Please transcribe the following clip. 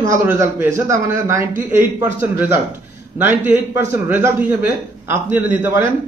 ভালো রেজাল্ট পেয়েছে, তার মানে 98% রেজাল্ট, 98% রেজাল্ট হিসেবে আপনি এটা নিতে পারেন।